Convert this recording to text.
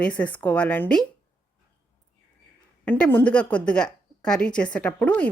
వేసేసుకోవాలండి. అంటే ముందుగా కొద్దిగా కర్రీ చేసేటప్పుడు.